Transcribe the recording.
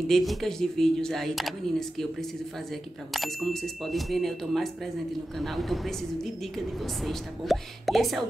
Dê dicas de vídeos aí, tá, meninas, que eu preciso fazer aqui pra vocês. Como vocês podem ver, né, eu tô mais presente no canal, então preciso de dica de vocês, tá bom? E esse é o